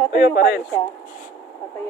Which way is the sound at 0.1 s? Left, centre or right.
Left.